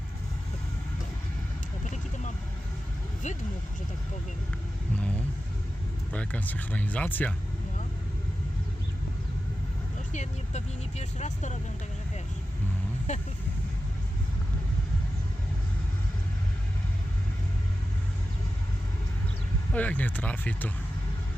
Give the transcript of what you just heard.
A patrz, jaki to ma wydmuch, że tak powiem. No. Bo jaka synchronizacja. No. No już nie, pewnie nie pierwszy raz to robią, także wiesz. No. No jak nie trafi, to.